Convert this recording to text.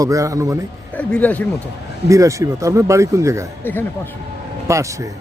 হবে আনুমানিক? এই 82-র মতো। 82 মতো। আপনার বাড়ি কোন জায়গায়? এখানে পাশে। পাশে।